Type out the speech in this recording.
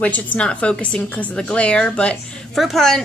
Which it's not focusing because of the glare, but Fruit Punch.